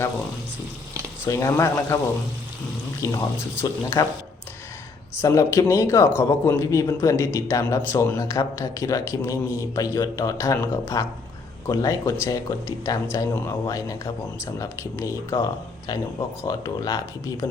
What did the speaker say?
ครับผม สวยงามมากนะครับผม กลิ่นหอมสุดๆนะครับ สำหรับคลิปนี้ก็ขอบพระคุณพี่ๆเพื่อนๆที่ติดตามรับชมนะครับ ถ้าคิดว่าคลิปนี้มีประโยชน์ต่อท่านก็ฝากกดไลค์กดแชร์กดติดตามใจหนุ่มเอาไว้นะครับผมสำหรับคลิปนี้ก็ใจหนุ่มก็ขอตัวลาพี่ๆเพื่อน